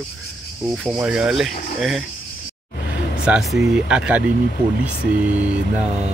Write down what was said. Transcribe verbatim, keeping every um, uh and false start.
Ou font manger en lait. Hein. Ça c'est Académie Police dans.